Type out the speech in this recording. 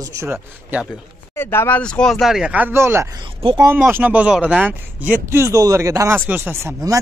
Tushiradi, gap yo'q. Damas ishqibozlariga, qadrdonlar, Qo'qon moshina bozoridan 700 dollarga Damas ko'rsatsam, nima?